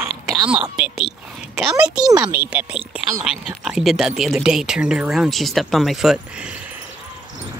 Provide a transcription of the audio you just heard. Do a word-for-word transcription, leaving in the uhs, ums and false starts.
Come on, Pippi. Come and see Mommy, Pippi. Come on. I did that the other day, turned her around. She stepped on my foot.